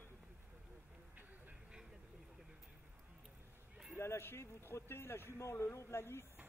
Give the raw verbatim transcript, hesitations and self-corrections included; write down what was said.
Vous la lâchez, vous trottez la jument le long de la lice.